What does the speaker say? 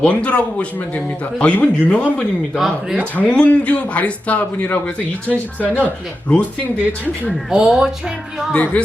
원두라고 보시면 됩니다. 아, 이분 유명한 분입니다. 아, 그래요? 이 장문규 바리스타 분이라고 해서 2014년 네. 로스팅 대회 챔피언입니다. 챔피언. 네, 그래서.